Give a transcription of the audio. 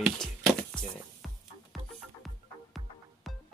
Video.